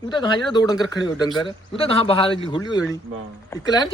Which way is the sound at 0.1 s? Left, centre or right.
Centre.